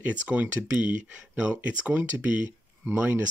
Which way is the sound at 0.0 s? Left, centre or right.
Right.